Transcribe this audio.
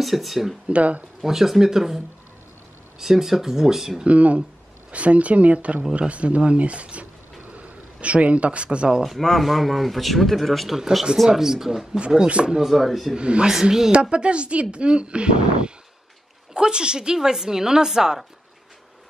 77? Да. Он сейчас метр 78. Ну, сантиметр вырос за 2 месяца. Что я не так сказала? Мама, мама, почему ты берешь только Так швейцарский? слабенько. Ну, вкусно. Растет Назарий Сергеевич. Возьми. Да подожди. Хочешь, иди возьми. Ну, Назар.